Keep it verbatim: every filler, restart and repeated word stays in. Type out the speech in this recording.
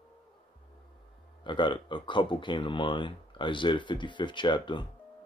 I got a, a couple came to mind. Isaiah the fifty-fifth chapter.